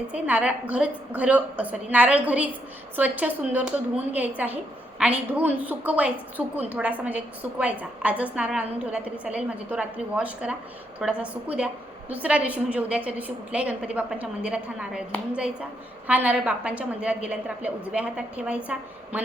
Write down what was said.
नारळ नारळ घरीच स्वच्छ सुंदर तो धुवून घ्यायचा आहे आणि धुवून सुकून थोडासा म्हणजे सुकवायचा. आजच नारळ आणून ठेवला तरी चालेल, म्हणजे तो रात्री वॉश करा, थोडासा सुकू द्या. दुसऱ्या दिवशी म्हणजे उद्याच्या दिवशी कुठल्याही गणपती बाप्पांच्या मंदिरात हा नारळ घेऊन जायचा. हा नारळ बाप्पांच्या मंदिरात गेल्यानंतर आपल्या उजव्या हातात ठेवायचा.